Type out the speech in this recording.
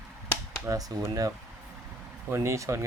มา0นะครับ วันนี้ชน